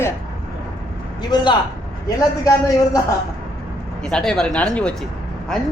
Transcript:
இவர் தான் எல்லாத்துக்கும் காரணம், இவர் தான். என் சட்டையை பாருங்க, நனைஞ்சு போச்சு.